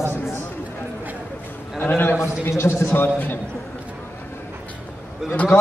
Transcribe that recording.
And I know it must have been just as hard for him. With regard